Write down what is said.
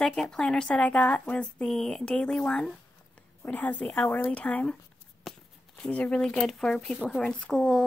Second planner set I got was the daily one, where it has the hourly time. These are really good for people who are in school.